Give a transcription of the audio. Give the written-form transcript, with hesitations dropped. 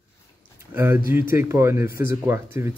Do you take part in a physical activity?